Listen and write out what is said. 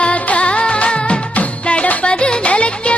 நடப்பது நிலைக்க.